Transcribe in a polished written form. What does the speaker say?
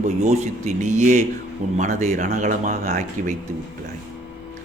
யோசித்து நீயே உன் மனதை ரணகளமாக ஆக்கி வைத்து விட்டாய்.